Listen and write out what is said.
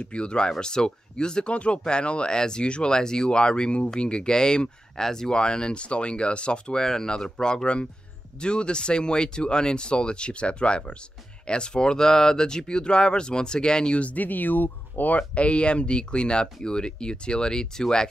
GPU drivers. So use the control panel as usual as you are removing a game, as you are uninstalling a software, another program. Do the same way to uninstall the chipset drivers. As for the GPU drivers, once again, use DDU or AMD Cleanup Utility to